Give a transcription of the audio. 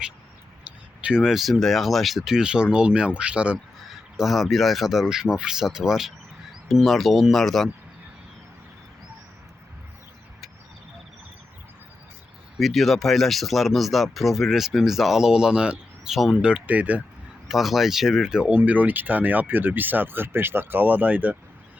Tüy mevsimi de yaklaştı. Tüy sorunu olmayan kuşların daha bir ay kadar uçma fırsatı var. Bunlar da onlardan. Videoda paylaştıklarımızda profil resmimizde ala olanı son 4'teydi. Taklayı çevirdi. 11-12 tane yapıyordu. 1 saat 45 dakika havadaydı.